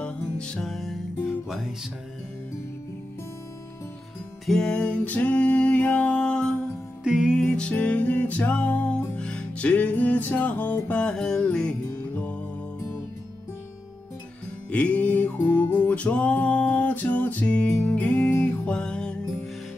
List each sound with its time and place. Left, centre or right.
0.0 s music: centre
4.5 s music: centre
7.1 s music: centre
7.4 s music: centre
14.7 s music: centre
18.7 s music: centre